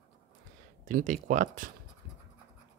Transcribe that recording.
34.